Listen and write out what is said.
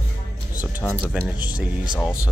So tons of vintage tees also.